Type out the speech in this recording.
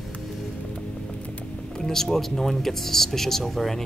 But in this world, no one gets suspicious over any.